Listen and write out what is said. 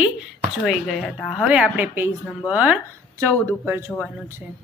જોઈ ગયા હતા. હવે આપણે પેજ નંબર 14 ઉપર જોવાનું છે.